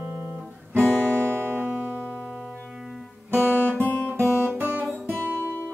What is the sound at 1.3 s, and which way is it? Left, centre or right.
Music, right.